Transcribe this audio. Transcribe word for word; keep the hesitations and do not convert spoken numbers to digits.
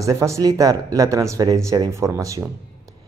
De facilitar la transferencia de información.